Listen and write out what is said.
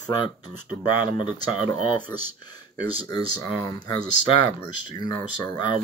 Front, the bottom of the top of the office is has established, you know. So.